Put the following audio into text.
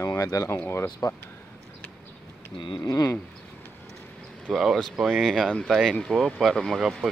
Mga 2 oras pa. 2 hours pa yung aantayin ko para makapag.